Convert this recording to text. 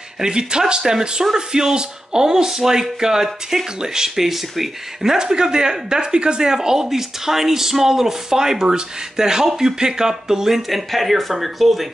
And if you touch them, it sort of feels almost like ticklish, basically. And that's because they have all of these tiny, small little fibers that help you pick up the lint and pet hair from your clothing.